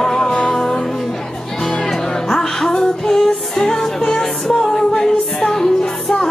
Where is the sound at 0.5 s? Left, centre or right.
Centre.